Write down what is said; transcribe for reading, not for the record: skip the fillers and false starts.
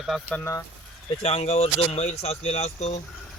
असताना त्याच्या अंगावर जो मैल साचलेला असतो.